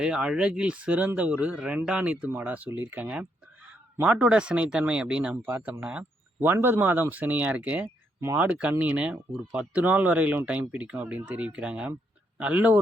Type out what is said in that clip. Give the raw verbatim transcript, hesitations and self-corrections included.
அழகில் சிறந்த ஒரு ரெண்டாம் நீத்து மாடாக சொல்லியிருக்காங்க. மாட்டோட சினைத்தன்மை அப்படின்னு நம்ம பார்த்தோம்னா ஒன்பது மாதம் சினையாக இருக்குது. மாடு கண்ணினை ஒரு பத்து நாள் வரையிலும் டைம் பிடிக்கும் அப்படின்னு தெரிவிக்கிறாங்க. நல்ல ஒரு.